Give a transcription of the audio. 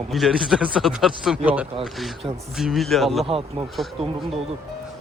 Milyar izlense atarsın Yok kanka, imkansız. 1 milyar lan. Vallahi atmam. Çok da umurumda olur.